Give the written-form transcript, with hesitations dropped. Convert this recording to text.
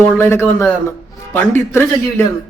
ഓൺലൈനൊക്കെ വന്ന കാരണം. പണ്ട് ഇത്രയും ശല്യമില്ലായിരുന്നു.